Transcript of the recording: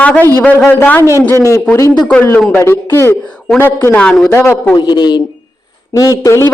இவர்கள்தான் என்று நீ புரிந்து கொள்ளும்படிக்கு உனக்கு நான் உதவப் போகிறேன். நீ தெளிவாக.